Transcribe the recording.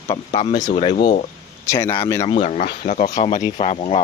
ปั๊มไปสู่ไดโวแช่น้ำในน้ำเหมืองเนาะแล้วก็เข้ามาที่ฟาร์มของเรา